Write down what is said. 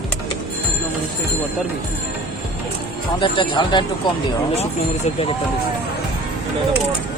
শুকনো মরিচটা একটু করতে পারবি? আমাদেরটা ঝালটা একটু কম দিও। শুকনো মরিচের প্যাকেটটা দিচ্ছি।